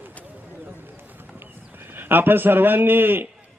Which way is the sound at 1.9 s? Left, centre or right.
Right.